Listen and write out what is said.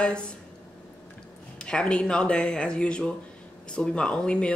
Guys, haven't eaten all day as usual. This will be my only meal.